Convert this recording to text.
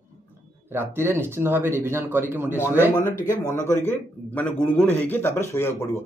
ରାତିରେ ନିଶ୍ଚିନ୍ତ ଭାବେ ରିଭିଜନ କରିକି ମୁଁ ଟିକେ ଶୁଏ। ମନେ ମନେ ଟିକେ ମନେ କରିକି, ମାନେ ଗୁଣଗୁଣ ହେଇକି ତାପରେ ଶୋଇବାକୁ ପଡ଼ିବ।